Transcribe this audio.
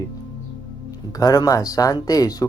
ઘરમાં શાંતિ, સુખ.